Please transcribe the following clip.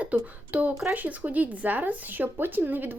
То краще сходіть зараз, щоб потім не